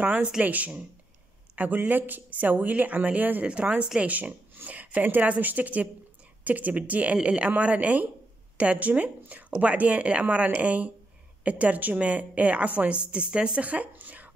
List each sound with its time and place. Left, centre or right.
0.4 s speech: right
3.4 s a woman's voice: right